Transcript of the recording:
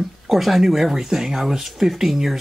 Of course, I knew everything. I was 15 years